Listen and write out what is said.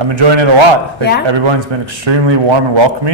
I'm enjoying it a lot. Yeah? Everyone's been extremely warm and welcoming.